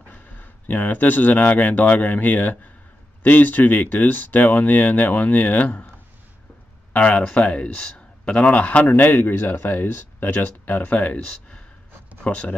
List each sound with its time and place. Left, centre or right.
0.1 s speech: left
6.9 s speech: left
11.0 s speech: left